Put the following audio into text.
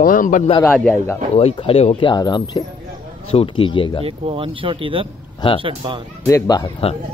तमाम बंदर आ जाएगा, वही खड़े होके आराम से शूट कीजिएगा। एक वो वन शॉट इधर, हाँ, शॉट बाहर, एक बाहर, हाँ।